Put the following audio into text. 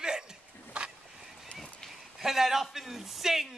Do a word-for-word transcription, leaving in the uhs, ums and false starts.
And I'd often sing.